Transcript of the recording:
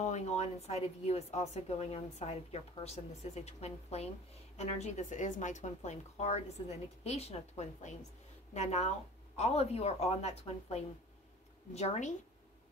Going on inside of you is also going on inside of your person. This is a twin flame energy. This is my twin flame card. This is an indication of twin flames. Now all of you are on that twin flame journey.